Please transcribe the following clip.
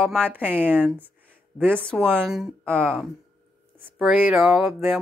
All my pans. This one, sprayed all of them.